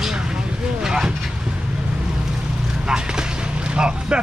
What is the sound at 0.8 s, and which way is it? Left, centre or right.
Speech, centre.